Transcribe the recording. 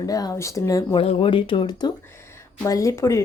ആവശ്യത്തിന് മുളക് പൊടി ഇട്ട് കൊടുത്തു, മല്ലിപ്പൊടി.